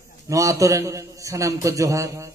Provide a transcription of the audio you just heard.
ᱱᱚᱣᱟ ᱟᱛᱳ ᱨᱮᱱ ᱥᱟᱱᱟᱢ ᱠᱚ ᱡᱚᱦᱟᱨ᱾